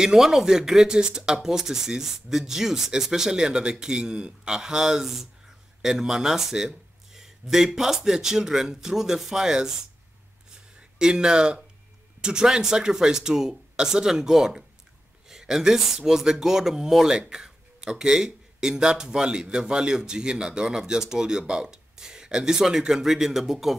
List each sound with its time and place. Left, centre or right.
0.0 s speech: centre
11.0 s speech: centre
15.2 s a sound: centre
16.1 s speech: centre